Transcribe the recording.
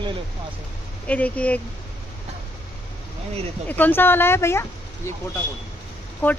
ले लो वहाँ से। ये देखिए एक। मैं नहीं रहता। ये कौन सा वाला है भैया? ये कोटा कोटा। कोटा।